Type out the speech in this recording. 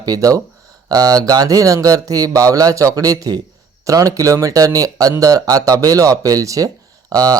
આપી દઉં. ગાંધીનગરથી બાવલા ચોકડીથી 3 કિલોમીટરની અંદર આ તબેલો આપેલ છે.